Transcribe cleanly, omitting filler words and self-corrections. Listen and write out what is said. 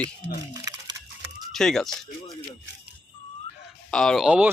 ঠিক আছে। আর।